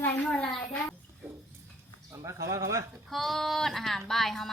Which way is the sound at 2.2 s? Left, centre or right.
Right.